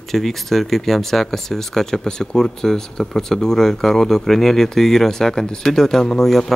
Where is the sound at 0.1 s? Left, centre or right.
Centre.